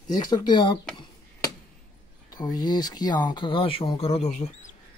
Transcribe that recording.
देख सकते हैं आप। तो ये इसकी आंख का शौक करो दोस्तों।